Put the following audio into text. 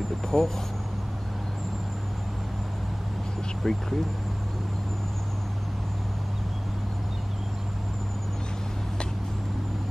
The pot. It's the sprinkling.